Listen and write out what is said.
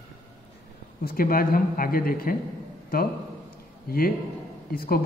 उसके बाद हम आगे देखें तो ये इसको।